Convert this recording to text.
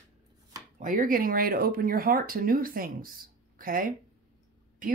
While you're getting ready to open your heart to new things, okay?